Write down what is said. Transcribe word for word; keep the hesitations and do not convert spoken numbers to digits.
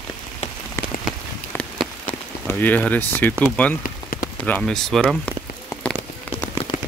और ये हरे सेतु बंद रामेश्वरम।